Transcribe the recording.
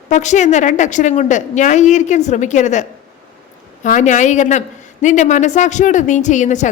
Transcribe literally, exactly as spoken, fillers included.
പക്ഷേ എന്ന രണ്ടക്ഷരം കൊണ്ട് ന്യായീകരിക്കാൻ ശ്രമിക്കരുത്. ആ ന്യായീകരണം നിന്റെ മനസാക്ഷിയോട് നീ ചെയ്യുന്ന.